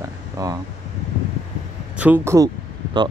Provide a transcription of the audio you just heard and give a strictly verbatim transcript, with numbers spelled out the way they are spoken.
啊，出库。